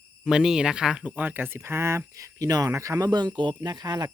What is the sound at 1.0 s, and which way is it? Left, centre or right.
Speech, right.